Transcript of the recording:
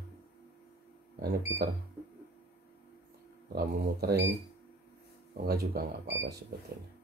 Nah, ini putar. Kalau mau muterin, enggak juga nggak apa-apa sebetulnya.